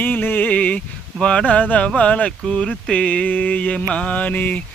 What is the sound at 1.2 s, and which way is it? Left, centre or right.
Speech, centre.